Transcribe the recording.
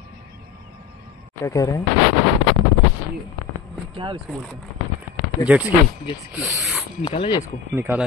क्या कह रहे हैं? ये क्या इसको बोलते हैं? Jet ski. Jet ski निकाला जाए इसको? निकाला।